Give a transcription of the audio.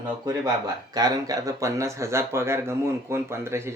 नको रे बाबा, कारण का आता 50,000 पगार गमवून कोण 1500.